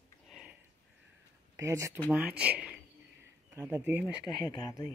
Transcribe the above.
Pé de tomate, cada vez mais carregado aí.